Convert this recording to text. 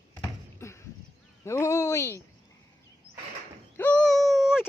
อุ้ย อุ้ย